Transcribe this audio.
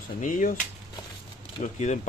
Anillos. Los quito en.